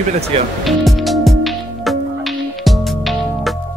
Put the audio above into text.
Minutes ago.